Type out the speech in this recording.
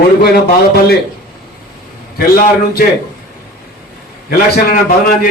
ఓడిపోయిన బాధపల్లి తెల్లారి నుంచే ఎలక్షన్ బదనాం.